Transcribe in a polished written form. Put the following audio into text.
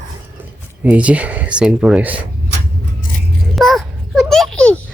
এই যে সেন্ট পড়ে গেছে। দেখি।